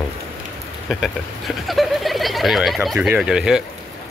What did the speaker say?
Anyway, come through here, get a hit.